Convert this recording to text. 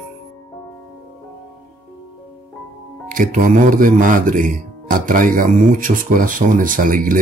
Que tu amor de madre atraiga muchos corazones a la Iglesia.